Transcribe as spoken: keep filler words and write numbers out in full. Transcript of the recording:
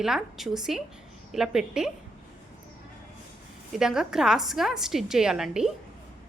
ఇలా చూసి ఇలా పెట్టి విధంగా క్రాస్గా స్టిచ్ చేయాలండి.